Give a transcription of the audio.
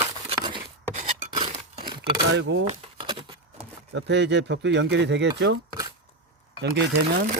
이렇게 깔고 옆에 이제 벽돌이 연결이 되겠죠? 연결이 되면.